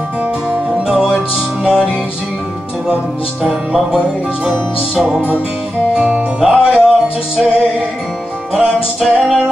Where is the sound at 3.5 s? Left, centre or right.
Centre.